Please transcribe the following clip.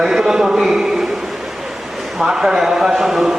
రైతులతోటి మాట్లాడే అవకాశం దొరుకుతుంది.